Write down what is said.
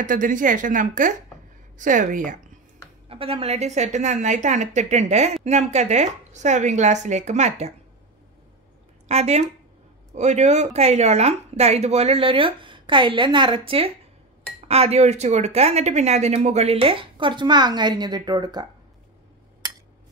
തണുത്തതിന് ശേഷം നമുക്ക് സെർവ് ചെയ്യാം. അപ്പോൾ നമ്മളെ ഡിസേർട്ട് നന്നായി തണുത്തിട്ടുണ്ട്. നമുക്കത് സെർവിങ് ഗ്ലാസ്സിലേക്ക് മാറ്റാം. ആദ്യം ഒരു കയ്യിലോളം ഇതുപോലുള്ളൊരു കയ്യിൽ നിറച്ച് ആദ്യം ഒഴിച്ചു കൊടുക്കുക. എന്നിട്ട് പിന്നെ അതിന് മുകളിൽ കുറച്ച് മാങ്ങ അരിഞ്ഞതിട്ട് കൊടുക്കുക.